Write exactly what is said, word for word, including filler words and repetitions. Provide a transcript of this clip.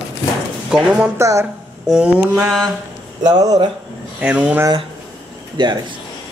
Cómo montar una lavadora en una Yaris.